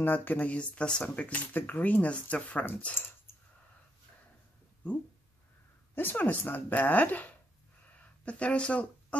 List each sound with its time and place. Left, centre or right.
0.0 s speech: left
5.9 s speech: left